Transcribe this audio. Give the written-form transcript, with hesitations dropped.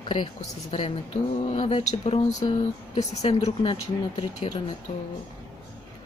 Крехко с времето, а вече бронза е съвсем друг начин на третирането.